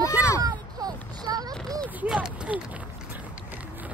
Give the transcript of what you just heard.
Hit him.